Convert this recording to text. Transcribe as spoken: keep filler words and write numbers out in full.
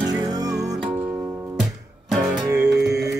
Jude. Hey.